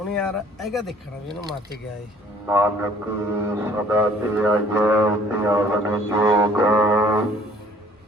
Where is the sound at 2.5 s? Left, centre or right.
Centre.